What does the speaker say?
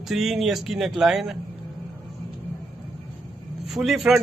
बेहतरीन ये इसकी neckline, fully front.